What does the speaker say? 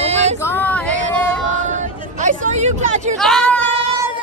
Oh my god! I saw you catch your.